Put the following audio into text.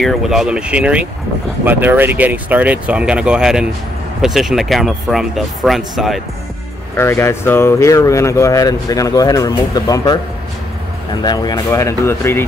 Here with all the machinery, but they're already getting started, so I'm gonna go ahead and position the camera from the front side. All right guys, so here we're gonna go ahead and they're gonna go ahead and remove the bumper, and then we're gonna go ahead and do the 3D.